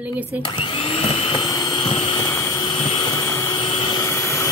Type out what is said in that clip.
लेंगे इसे।